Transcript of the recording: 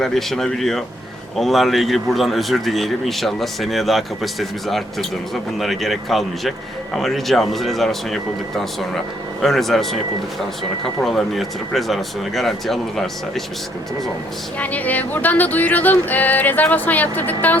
Yaşanabiliyor. Onlarla ilgili buradan özür dileyelim. İnşallah seneye daha kapasitemizi arttırdığımızda bunlara gerek kalmayacak. Ama ricamız rezervasyon yapıldıktan sonra, ön rezervasyon yapıldıktan sonra kaporalarını yatırıp rezervasyonu garantiye alırlarsa hiçbir sıkıntımız olmaz. Yani buradan da duyuralım. Rezervasyon yaptırdıktan